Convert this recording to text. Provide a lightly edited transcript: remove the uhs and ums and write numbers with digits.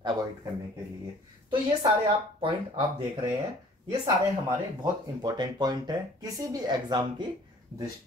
Avoid करने के लिए। तो ये सारे आप पॉइंट आप देख रहे हैं, ये सारे हमारे बहुत इंपॉर्टेंट पॉइंट है किसी भी एग्जाम की दृष्टि।